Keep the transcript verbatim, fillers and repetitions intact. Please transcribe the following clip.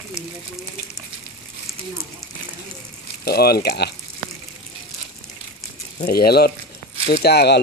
อ่อนกะ อย่ารถตู้จ้าก่อน.